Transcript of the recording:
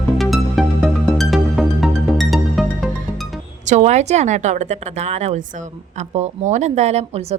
ചൊവ്വാഴ്ചയാണ് കേട്ടോ അവിടുത്തെ പ്രധാന ഉത്സവം. അപ്പോൾ മോൻ എന്തായാലും ഉത്സവ.